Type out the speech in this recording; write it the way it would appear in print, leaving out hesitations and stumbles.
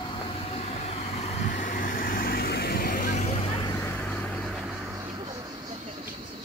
(no speech)